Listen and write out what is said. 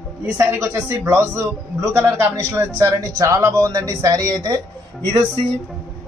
ఈ శారీకి వచ్చేసి blouse blue colour combination లో ఇచ్చారండి. చాలా బాగుందండి శారీ అయితే. ఇది వచ్చి.